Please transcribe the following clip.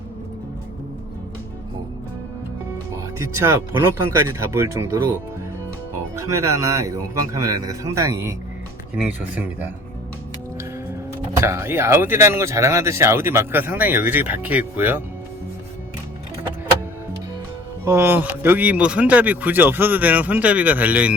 와, 뒷차 번호판까지 다 보일 정도로 카메라나 이런 후방 카메라가 상당히 기능이 좋습니다. 자, 이 아우디라는 걸 자랑하듯이 아우디 마크가 상당히 여기저기 박혀 있고요. 여기 뭐 손잡이 굳이 없어도 되는 손잡이가 달려.